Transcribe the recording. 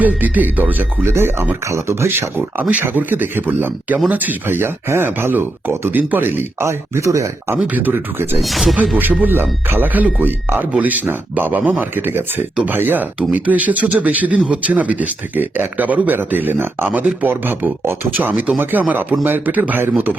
Bell দিতেই দরজা খুলে দেয় আমার খালাতো ভাই সাগর। আমি সাগরকে দেখে বললাম, কেমন আছিস ভাইয়া? হ্যাঁ ভালো, কতদিন পর এলি, আয় ভেতরে আয়। আমি ভেতরে ঢুকে যাই। সোফায় বসে বললাম, খালা খালু কই? আর বলিস না, বাবা মা মার্কেটে গেছে। তো ভাইয়া তুমি তো এসেছো যে বেশি দিন হচ্ছে না বিদেশ থেকে, একটাবারও বেড়াতে এলে না, আমাদের পর ভাবো, অথচ আমি তোমাকে আমার আপন মায়ের পেটের ভাইয়ের মতো।